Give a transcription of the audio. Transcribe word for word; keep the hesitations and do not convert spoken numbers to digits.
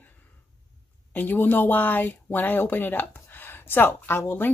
And you will know why when I open it up. So I will link.